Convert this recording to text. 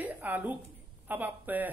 आलोक में अब आप।